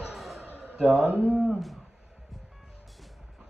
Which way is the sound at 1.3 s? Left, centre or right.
Centre.